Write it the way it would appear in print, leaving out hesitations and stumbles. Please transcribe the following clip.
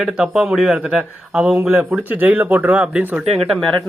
தப்பா முடிவு எடுத்துட்டேன், அவ உங்களை பிடிச்சி ஜெயில போட்டுருவேன் அப்படின்னு சொல்லிட்டு என்கிட்ட மிரட்டினா.